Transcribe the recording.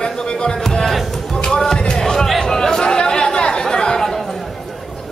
連続いこう、連続。もう通らないで。